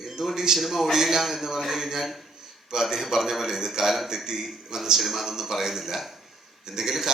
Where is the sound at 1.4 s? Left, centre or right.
Centre.